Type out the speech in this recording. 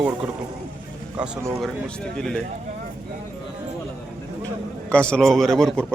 Cover करतो. Castle वगैरे मस्त केलेले आहे. कासल वगैरे भरपूर.